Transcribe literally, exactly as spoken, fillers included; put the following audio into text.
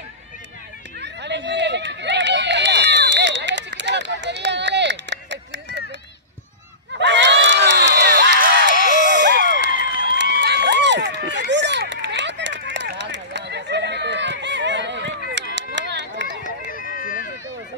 Dale, Willy, dale chiquita la portería. Eh, dale chiquita la portería, dale.